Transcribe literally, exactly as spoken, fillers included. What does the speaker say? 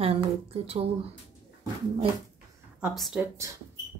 And with little like upstep.